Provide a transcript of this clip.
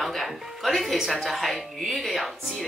嘅，嗰啲其實就係魚嘅油脂嚟。